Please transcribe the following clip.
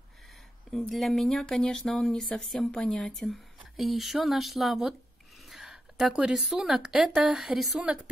Для меня, конечно, он не совсем понятен. Еще нашла вот такой рисунок. Это рисунок.